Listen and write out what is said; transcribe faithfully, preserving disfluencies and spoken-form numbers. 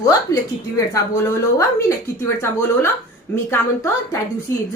हो, तुला किती वेळचा बोलवलं व मी ना किती वेळचा बोलवलं. मी का म्हणतो, त्या दिवशी.